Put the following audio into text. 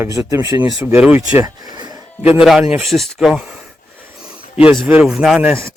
Także tym się nie sugerujcie. Generalnie wszystko jest wyrównane.